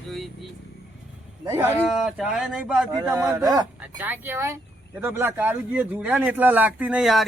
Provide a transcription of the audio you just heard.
જોઈ હતી. નહીં હારી? આ ચાય નહીં ભાવતી તમને તો. આ ચા કહેવાય? એ તો પેલા કારુજીએ જોડ્યા ને એટલા લાગતી નહીં હારી.